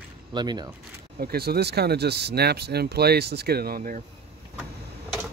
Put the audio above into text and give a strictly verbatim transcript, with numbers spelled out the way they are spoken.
Let me know. Okay, so this kinda just snaps in place. Let's get it on there.